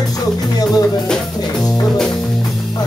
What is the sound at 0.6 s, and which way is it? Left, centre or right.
Music, left.